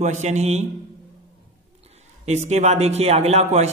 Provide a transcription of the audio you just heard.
Question ही। इसके बाद देखिए अगला क्वेश्चन।